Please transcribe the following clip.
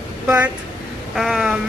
But